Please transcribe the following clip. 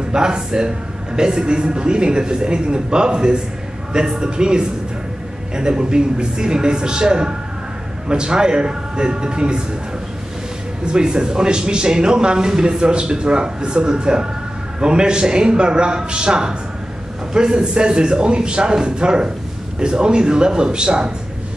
Bach said, and basically isn't believing that there's anything above this that's the pnimius of the Torah, and that we're receiving Meis Hashem much higher than the pnimius of the Torah. This is what he says. Onesh mi she'eino ma'amin b'nistarot sheb'Torah v'sodotea v'omer she'ein ba rak pshat. A person says there's only pshat of the Torah, there's only the level of pshat.